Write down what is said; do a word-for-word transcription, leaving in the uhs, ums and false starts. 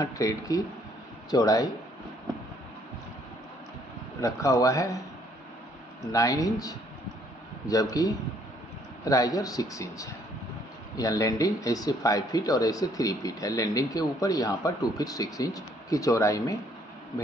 Trade की चौड़ाई रखा हुआ है नाइन इंच, जबकि riser six inch है। यह लैंडिंग ऐसे फाइव फीट और ऐसे थ्री फीट है। लैंडिंग के ऊपर यहाँ पर to feet six inch की चौड़ाई में।